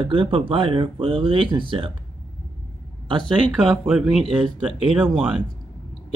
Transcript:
A good provider for the relationship. Our second card for the reading is the Eight of Wands.